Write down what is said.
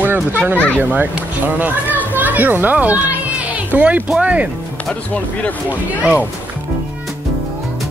Winner of the tournament again, Mike? I don't know. You don't know? Then why are you playing? I just want to beat everyone. Oh.